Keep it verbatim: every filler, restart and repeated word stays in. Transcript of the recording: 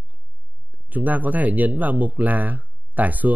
Chúng ta có thể nhấn vào mục là tải xuống.